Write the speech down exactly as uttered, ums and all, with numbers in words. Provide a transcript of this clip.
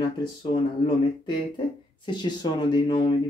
Una persona lo mettete, se ci sono dei nomi di